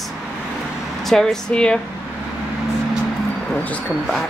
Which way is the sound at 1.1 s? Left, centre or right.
Centre.